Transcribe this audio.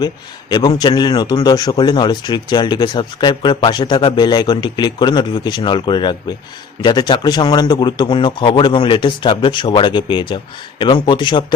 এবং চ্যানেলে নতুন দর্শক হলে নলেজ ট্রিক চ্যানেলটিকে সাবস্ক্রাইব করে পাশে থাকা বেল আইকনটি ক্লিক করে নোটিফিকেশন অল করে রাখবে, যাতে চাকরি সংক্রান্ত গুরুত্বপূর্ণ খবর এবং লেটেস্ট আপডেট সবার আগে পেয়ে যাও। এবং প্রতি সপ্তাহে।